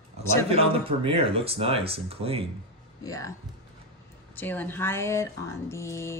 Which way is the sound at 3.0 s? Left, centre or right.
Centre.